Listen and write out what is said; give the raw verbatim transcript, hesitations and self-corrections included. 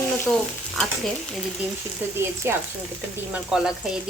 তো আছে, এই যে ডিম সিদ্ধ দিয়েছি, আফসিনকে একটা ডিম আর কলা খাইয়ে।